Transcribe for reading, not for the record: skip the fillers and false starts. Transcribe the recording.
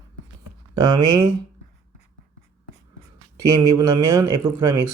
다음에 뒤에 미분하면 f'(x)